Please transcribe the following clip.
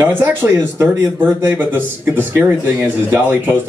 Now, it's actually his 30th birthday, but the scary thing is Dolly posted